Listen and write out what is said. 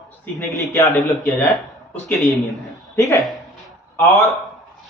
सीखने के लिए क्या डेवलप किया जाए, उसके लिए मेन है, ठीक है। और